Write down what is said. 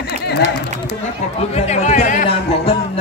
นะฮะครับขอบคุณแฟนมวยทุกท่านในนามของท่าน